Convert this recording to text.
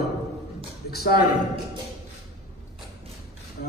Exciting.